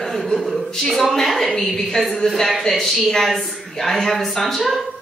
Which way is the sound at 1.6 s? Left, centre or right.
Centre.